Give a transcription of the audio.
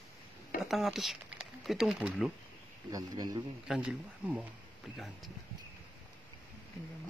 470. Ganjil-ganjil. Ganjil mau beli ganjil.